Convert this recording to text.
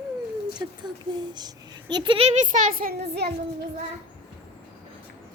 Çok tatlış. Getireyim isterseniz yanınıza.